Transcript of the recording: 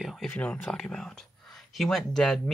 If you know what I'm talking about. He went dead.